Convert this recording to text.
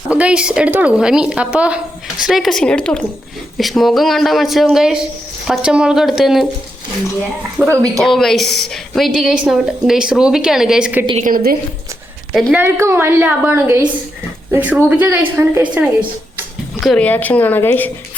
അപ്പോൾ ഗൈസ് എടുത്തു കൊടുക്കും. I mean അപ്പോൾ ശ്രേക്കസിന് എടുത്തു കൊടുക്കും. ഗൈസ് മുഖം കണ്ടാൽ മനസ്സിലാവും ഗൈസ്, പച്ചമുളക് എടുത്തേന്ന്. റൂബിക്ക. ഓ guys, wait guys, നോക്കട്ടെ ഗൈസ്. റൂബിക്കാണ് ഗൈസ് കിട്ടിയിരിക്കണത്. എല്ലാവർക്കും വൻ ലാഭമാണ് ഗൈസ്. ഗൈസ് റൂബിക്ക ഗൈസ് നല്ല ടേസ്റ്റാണ് ഗൈസ്. നമുക്ക് റിയാക്ഷൻ കാണാം ഗൈസ്.